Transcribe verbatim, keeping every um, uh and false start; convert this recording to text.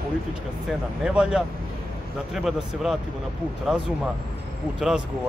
Politička scena ne valja, da treba da se vratimo na put razuma, put razgovora.